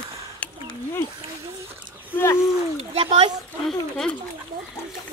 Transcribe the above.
Yeah, boy.